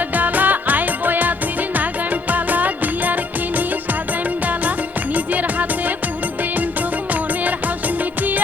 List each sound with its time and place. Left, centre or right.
0.2 s music: right
2.3 s music: right
5.1 s music: right